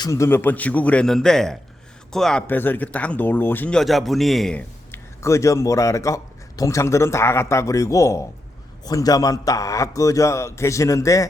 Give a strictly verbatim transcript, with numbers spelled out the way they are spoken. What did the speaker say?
춤도 몇 번 추고 그랬는데 그 앞에서 이렇게 딱 놀러 오신 여자분이 그 저 뭐라 그럴까, 동창들은 다 갔다 그리고 혼자만 딱 그 저 계시는데.